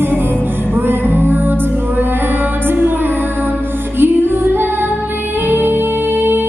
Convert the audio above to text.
Round and round and round. You love me.